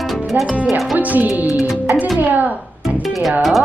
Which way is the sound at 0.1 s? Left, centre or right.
Centre.